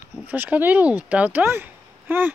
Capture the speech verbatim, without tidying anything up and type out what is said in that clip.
Hvorfor skal du rote, Otto? Hæ?